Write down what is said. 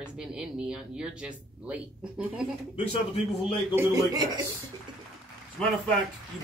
It's been in me. You're just late. Big shout out to people who late. Go get a late pass. As a matter of fact, you.